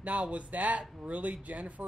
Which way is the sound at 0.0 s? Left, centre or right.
Right.